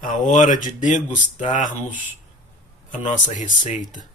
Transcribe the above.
A hora de degustarmos a nossa receita.